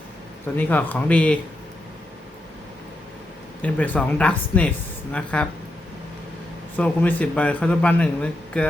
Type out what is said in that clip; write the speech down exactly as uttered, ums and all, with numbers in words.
ตอนนี้ก็ของดี เป็นไปสอง Darkness นะครับ โซ่คุณมีสิบใบ counter blast หนึ่งนะค